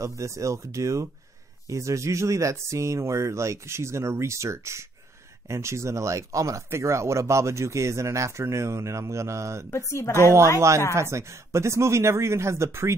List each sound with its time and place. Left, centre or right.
0.0 s speech: right
9.7 s speech: left
11.0 s speech: right